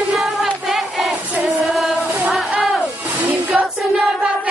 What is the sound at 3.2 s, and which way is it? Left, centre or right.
Music, right.